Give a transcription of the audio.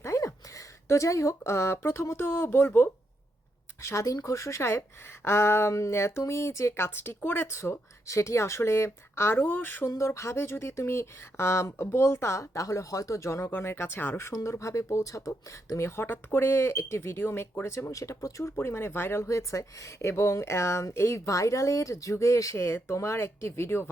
তাই না? তো যাই হোক, প্রথমত বলবো, স্বাধীন খসরু সাহেব, তুমি যে কাজটি করেছো সেটি আসলে আরও সুন্দরভাবে যদি তুমি বলতা তাহলে হয়তো জনগণের কাছে আরও সুন্দরভাবে পৌঁছাতো। তুমি হঠাৎ করে একটি ভিডিও মেক করেছো এবং সেটা প্রচুর পরিমাণে ভাইরাল হয়েছে এবং এই ভাইরালের যুগে এসে তোমার একটি ভিডিও।